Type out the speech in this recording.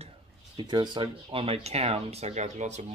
Because on my cams I got lots of